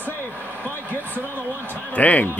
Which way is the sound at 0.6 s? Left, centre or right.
Left.